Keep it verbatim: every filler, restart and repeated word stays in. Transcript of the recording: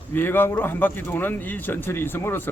외곽으로 한 바퀴 도는 이 전철이 있음으로써.